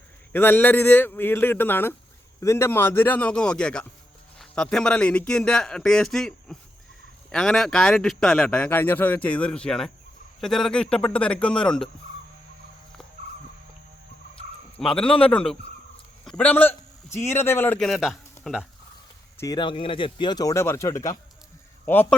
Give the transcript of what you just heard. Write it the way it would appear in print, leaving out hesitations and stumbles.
ഇത് നല്ല രീതിയിൽ ഈൽഡ് കിട്ടുന്നതാണ്. ഇതിന്റെ മധുരം നമുക്ക് നോക്കിയേക്കാം. സത്യം പറയാലോ, എനിക്ക് ഇതിന്റെ ടേസ്റ്റ് അങ്ങനെ കാര്യമായിട്ട് ഇഷ്ടമല്ല കേട്ടോ. ഞാൻ കഴിഞ്ഞ വർഷമൊക്കെ ചെയ്തൊരു കൃഷിയാണ്. പക്ഷേ ചിലർക്ക് ഇഷ്ടപ്പെട്ട് തിരക്കുന്നവരുണ്ട്. മധുരം നന്നായിട്ടുണ്ട്. ഇവിടെ നമ്മൾ ചീര തേവലം എടുക്കണം കേട്ടാ. കണ്ടാ, ചീര നമുക്കിങ്ങനെ ചെത്തിയോ ചോടോ പറിച്ചോ എടുക്കാം. ഓപ്പൺ.